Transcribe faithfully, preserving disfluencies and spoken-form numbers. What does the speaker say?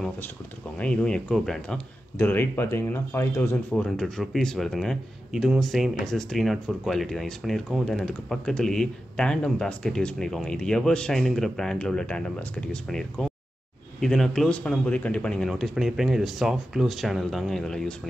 நம்ம ஃபஸ்ட்டு கொடுத்துருக்கோங்க. இதுவும் echo brand தான். இதோட ரேட் பார்த்தீங்கன்னா five thousand four hundred rupees வருதுங்க. இதுவும் same S S three naught four quality தான் யூஸ் பண்ணியிருக்கோம். தென் அதுக்கு பக்கத்துலேயே tandem basket use பண்ணியிருக்கோங்க. இது எவர் ஷைனுங்கிற பிராண்டில் உள்ள tandem basket use பண்ணியிருக்கோம். இது நான் க்ளோஸ் பண்ணும்போதே கண்டிப்பாக நீங்கள் நோட்டீஸ் பண்ணியிருப்பீங்க, இது soft close channel தாங்க இதில் யூஸ் பண்ணி.